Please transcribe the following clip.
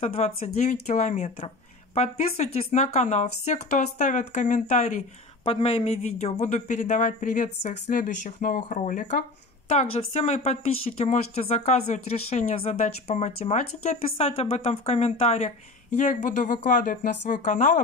429 километров. Подписывайтесь на канал. Все, кто оставит комментарий под моими видео, буду передавать привет в своих следующих новых роликах. Также все мои подписчики можете заказывать решение задач по математике, писать об этом в комментариях. Я их буду выкладывать на свой канал.